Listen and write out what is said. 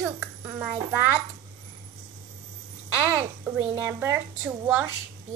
Took my bath and remember to wash.